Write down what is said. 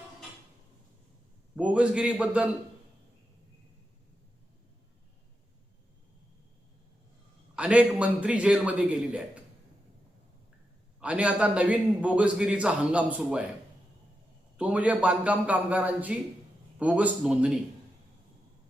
बोगसगिरीबद्दल अनेक मंत्री जेलमध्ये गेलेले आहेत आणि आता नवीन बोगसगिरीचा हंगाम सुरू आहे, तो म्हणजे बांधकाम कामगारांची बोगस नोंदणी.